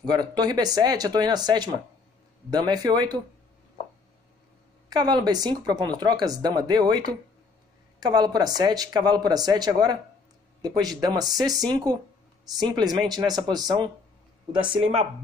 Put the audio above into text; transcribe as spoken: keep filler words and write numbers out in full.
Agora torre B sete, a torre na sétima, dama F oito, cavalo B cinco propondo trocas, dama D oito, cavalo por A sete, cavalo por A sete agora, depois de dama C cinco, simplesmente nessa posição, o Darcy Lima.